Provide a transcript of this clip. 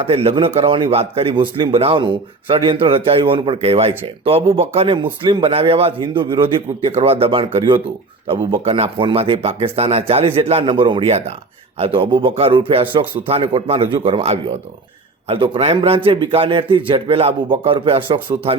સાથે લગ્ન કરવાની વાત કરી મુસ્લિમ બનાવવાનું ષડયંત્ર રચાયું હોવાનું પણ કહેવાય છે. તો અબુ બકરને મુસ્લિમ બનાવ્યા બાદ હિન્દુ વિરોધી કૃત્ય કરવા દબાણ કર્યું હતું. તો અબુ બકરના ફોનમાંથી પાકિસ્તાનના 40 જેટલા નંબરો મળ્યા હતા. હાલ તો અબુ બકર ઉર્ફે અશોક સુથારને કોર્ટમાં રજૂ કરવામાં આવ્યો હતો. હાલ તો ક્રાઇમ બ્રાન્ચે બિકાનેરથી ઝડપેલા અબુ બકર ઉર્ફે અશોક સુથારની.